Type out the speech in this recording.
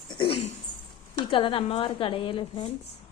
ఈ కలర్ అమ్మవారికి అడేయలే ఫ్రెండ్స్.